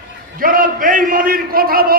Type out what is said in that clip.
যারা বেইমানির কথা বলে।